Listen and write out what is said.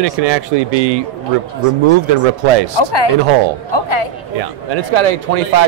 Unit can actually be removed and replaced in whole. Okay. Yeah, and it's got a 25